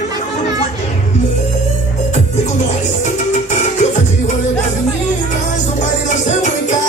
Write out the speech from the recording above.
Vem com nós. Eu fui de rolê com as meninas, no baile nós temos em casa.